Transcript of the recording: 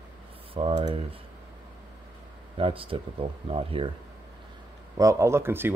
5. That's typical, not here. Well, I'll look and see.